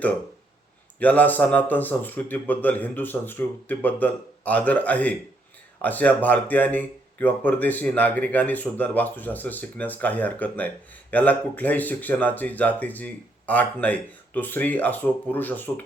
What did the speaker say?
ज्याला सनातन संस्कृतीबद्दल, हिंदू संस्कृतीबद्दल आदर आहे, अशा भारतीयांनी किंवा परदेशी नागरिकांनी सुद्धा वास्तुशास्त्र शिकण्यास काही हरकत नाही. याला कुठल्याही शिक्षणाची, जातीची आट नाही. तो स्त्री असो, पुरुष असो.